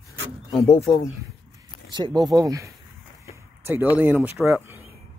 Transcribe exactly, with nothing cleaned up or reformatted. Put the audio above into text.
On both of them. Check both of them. Take the other end of my strap.